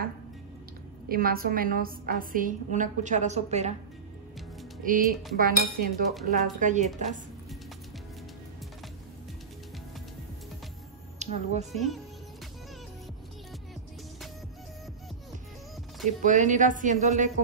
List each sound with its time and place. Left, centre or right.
1.0 s a woman's voice: right
4.8 s a woman's voice: right
11.1 s speech: right
11.7 s speech: centre
16.1 s a woman's voice: right